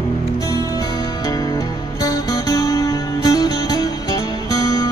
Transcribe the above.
(no speech)